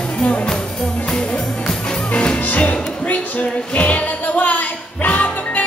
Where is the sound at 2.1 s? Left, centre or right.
Left.